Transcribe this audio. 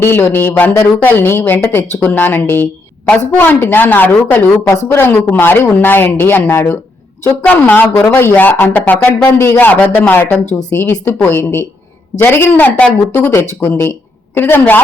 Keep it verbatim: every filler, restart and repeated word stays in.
హుండీలోని వంద రూకల్ని వెంట తెచ్చుకున్నానండి. పసుపు అంటిన నా రూకలు పసుపు రంగుకు మారి ఉన్నాయండి అన్నాడు. చుక్కమ్మ గురవయ్య అంత పకడ్బందీగా అబద్ధమాడటం చూసి విస్తుపోయింది. జరిగినదంతా గుర్తుకు తెచ్చుకుంది. క్రితం.